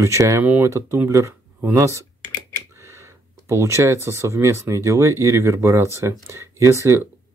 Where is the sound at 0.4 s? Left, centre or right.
Right.